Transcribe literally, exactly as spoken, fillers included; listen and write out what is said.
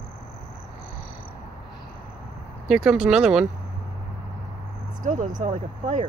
Here comes another one. Still doesn't sound like a fire.